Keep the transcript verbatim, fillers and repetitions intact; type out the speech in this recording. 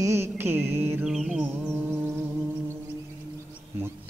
കേറുമോ?